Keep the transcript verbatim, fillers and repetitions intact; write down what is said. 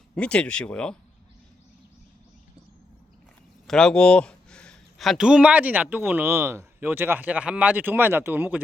밑에 주시고요. 그리고 한 두 마디 놔두고는 요 제가 제가 한 마디 두 마디 놔두고 묶어.